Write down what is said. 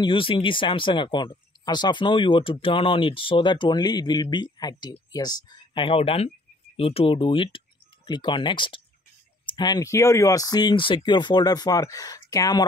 Using the Samsung account. As of now, you have to turn on it so that only it will be active. Yes, I have done. You to do it. Click on next. And here you are seeing secure folder for camera.